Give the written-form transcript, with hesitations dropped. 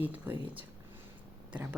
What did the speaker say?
Відповідь. Треба.